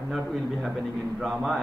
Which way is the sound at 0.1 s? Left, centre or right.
Centre.